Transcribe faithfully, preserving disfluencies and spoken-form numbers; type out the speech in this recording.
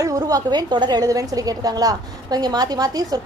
உருவாக்குவேன், தொடர் எழுதுவேன்னு சொல்லி கேட்டிருக்காங்களா? இப்போ இங்கே மாற்றி மாற்றி.